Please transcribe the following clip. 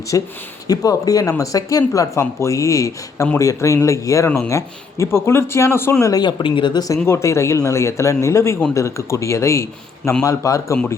இப்போ அப்படியே நம்ம செகண்ட் பிளாட்ஃபார்ம் போய் நம்முடைய ட்ரெயினில் ஏறணுங்க. இப்போ குளிர்ச்சியான சூழ்நிலை அப்படிங்கிறது செங்கோட்டை ரயில் நிலையத்தில் நிலவி கொண்டு இருக்கக்கூடியதை நம்மால் பார்க்க முடியும்.